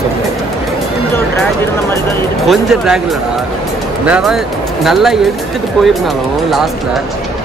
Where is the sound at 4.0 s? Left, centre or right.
Centre.